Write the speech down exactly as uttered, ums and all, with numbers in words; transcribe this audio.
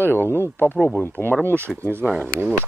Ну, попробуем помормышить, не знаю, немножко.